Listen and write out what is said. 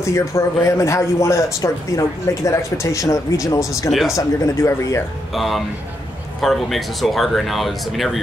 Of your program and how you want to start, making that expectation of regionals is going to be something you're going to do every year. Part of what makes it so hard right now is, I mean, every